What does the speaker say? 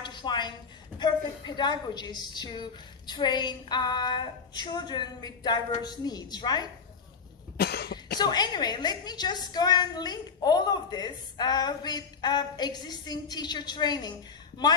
To find perfect pedagogies to train children with diverse needs, right? So anyway, let me just go and link all of this with existing teacher training.